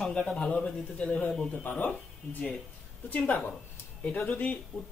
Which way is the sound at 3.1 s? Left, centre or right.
Left.